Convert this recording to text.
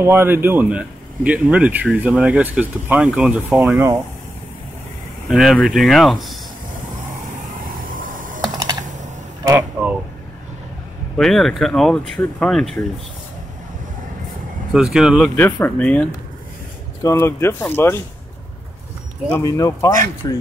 Why are they doing that? Getting rid of trees. I mean, I guess because the pine cones are falling off and everything else. Uh-oh. Well, yeah, they're cutting all the pine trees. So it's going to look different, man. It's going to look different, buddy. There's going to be no pine trees.